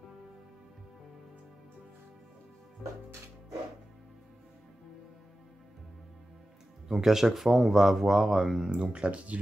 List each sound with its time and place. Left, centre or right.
2.8 s music: centre
6.9 s speech: centre
8.6 s speech: centre